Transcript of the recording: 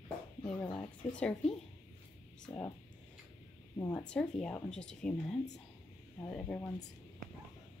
They relax with Surfy. So I'm gonna let Surfy out in just a few minutes now that everyone's